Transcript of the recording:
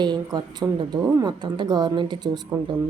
ఏం ఖర్చు ఉండదు, మొత్తం అంతా గవర్నమెంట్ చూసుకుంటుంది.